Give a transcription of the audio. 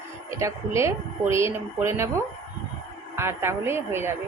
এটা খুলে পরে নেব, আর তাহলেই হয়ে যাবে।